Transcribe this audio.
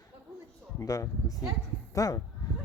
На вулицю. Да. Так.